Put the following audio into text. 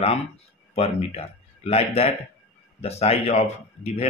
per meter. Like that, the size of given.